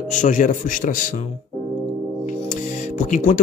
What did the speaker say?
só gera frustração. Porque enquanto